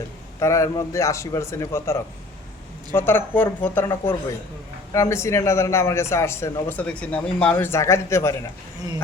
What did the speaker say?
তারা এর মধ্যে 80% প্রতারক। প্রতারণা করবে। কারণ আপনি চিনেন না জানেন না, আমার কাছে আসছেন, অবস্থা দেখছি না, আমি মানুষ জায়গা দিতে পারি না।